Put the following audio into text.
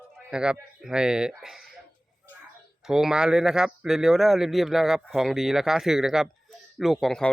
นะครับ ให้ โทรมาเลยนะครับ เร็วๆนะรีบๆนะครับ ของดีราคาถูกนะครับ ลูกของเขา